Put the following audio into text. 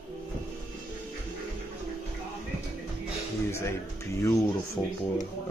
He is a beautiful boy.